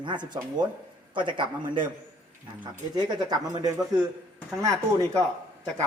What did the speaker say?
52 โวลต์ก็จะกลับมาเหมือนเดิมนะครับ ATS ก็จะกลับมาเหมือนเดิมก็คือข้างหน้าตู้นี่ก็จะกลับ